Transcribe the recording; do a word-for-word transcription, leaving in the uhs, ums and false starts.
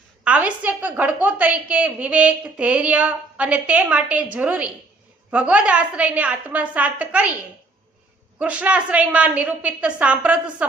આવશ્યક ઘટકો તરીકે વિવેક, ધૈર્ય અને તે માટે જરૂરી ભગવદ આશ્રયને આત્મસાત કરીએ. કૃષ્ણાશ્રયમાં નિરૂપિત સાંપ્રત.